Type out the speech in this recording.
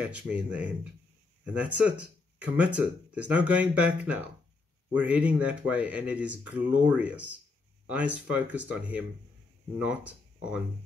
Catch me in the end. And that's it. Committed. There's no going back now. We're heading that way, and it is glorious. Eyes focused on Him, not on